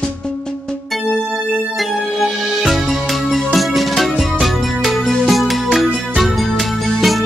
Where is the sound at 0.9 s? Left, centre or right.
Centre.